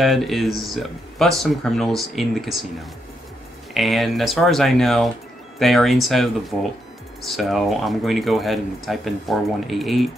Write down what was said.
Is bust some criminals in the casino. And as far as I know, they are inside of the vault. So I'm going to go ahead and type in 4188.